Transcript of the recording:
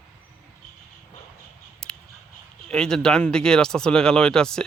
এই যে ডান দিকে রাস্তা চলে গেল, এটা হচ্ছে।